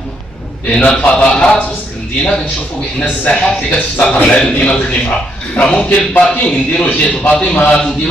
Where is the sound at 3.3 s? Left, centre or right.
Left.